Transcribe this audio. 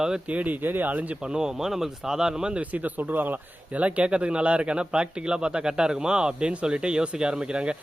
தேடி தேடி அலைஞ்சு பண்ணுவோமா, நம்மளுக்கு சாதாரணமாக இந்த விஷயத்த சொல்லுவாங்களாம், இதெல்லாம் கேட்கறதுக்கு நல்லா இருக்கு, ஆனால் ப்ராக்டிக்கலாக பார்த்தா கரெக்டாக இருக்குமா அப்படின்னு சொல்லிட்டு யோசிக்க ஆரம்பிக்கிறாங்க.